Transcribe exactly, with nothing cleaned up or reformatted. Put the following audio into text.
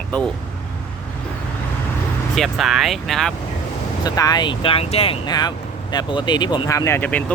ตู้ เสียบสายนะครับ สไตล์กลางแจ้งนะครับ แต่ปกติที่ผมทำเนี่ยจะเป็นตู้